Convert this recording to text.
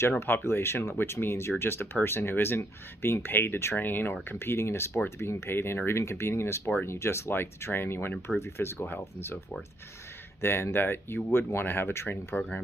General population, which means you're just a person who isn't being paid to train or competing in a sport to being paid in, or even competing in a sport and you just like to train, you want to improve your physical health and so forth, then that you would want to have a training program.